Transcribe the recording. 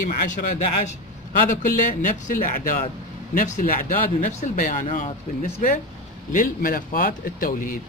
10، 11، هذا كله نفس الاعداد، نفس الاعداد ونفس البيانات بالنسبة للملفات التوليد.